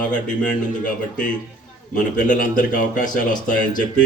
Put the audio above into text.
బాగా డిమాండ్ ఉంది కాబట్టి మన పిల్లలందరికీ అవకాశాలు వస్తాయని చెప్పి.